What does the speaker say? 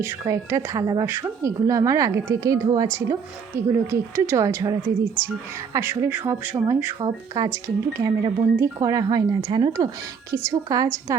বেশ কয়েকটা থালা বাসন, এগুলো আমার আগে থেকেই ধোয়া ছিল, এগুলোকে একটু জল ঝরাতে দিচ্ছি। আসলে সব সময় সব কাজ কিন্তু ক্যামেরাবন্দি করা হয় না, জানো তো, কিছু কাজ।